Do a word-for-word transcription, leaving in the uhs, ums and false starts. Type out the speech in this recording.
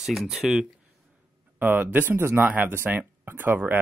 Season two. Uh, this one does not have the same cover.